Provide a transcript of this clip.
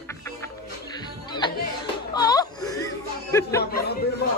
Oh.